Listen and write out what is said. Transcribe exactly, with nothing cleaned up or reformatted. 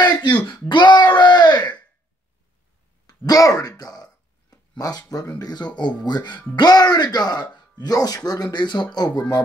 Thank you. Glory. Glory to God. My struggling days are over with. Glory to God. Your struggling days are over, my